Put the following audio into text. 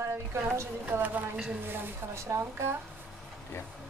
Výkonného ředitele pana inženýra Michala Šrámka.